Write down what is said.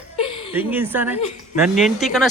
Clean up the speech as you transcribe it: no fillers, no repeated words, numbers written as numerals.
ಹೆಂಗಿನ್ಸಾನೆ ನನ್ನ ಹೆಂಡ್ತಿ ಕಣ.